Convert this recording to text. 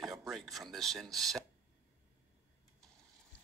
A break from this incessant.